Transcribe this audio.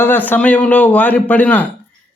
వరద సమయంలో వారి పడిన.